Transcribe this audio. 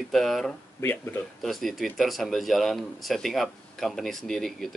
Twitter. Iya, betul. Terus di Twitter sambil jalan setting up company sendiri gitu.